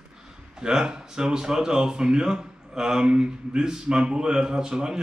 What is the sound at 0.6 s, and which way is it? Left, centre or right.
Speech, centre.